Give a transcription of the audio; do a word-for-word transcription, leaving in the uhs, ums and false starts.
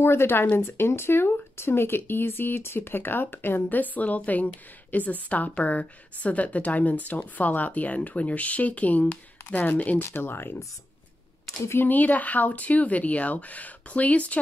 Pour the diamonds into to make it easy to pick up, and this little thing is a stopper so that the diamonds don't fall out the end when you're shaking them into the lines. If you need a how-to video, please check